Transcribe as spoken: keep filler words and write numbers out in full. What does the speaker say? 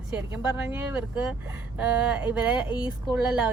ശരിക്കും പറഞ്ഞു കഴിഞ്ഞാൽ ഇവർക്ക് ആഹ് ഇവരെ ഈ സ്കൂളിലെല്ലാവരും.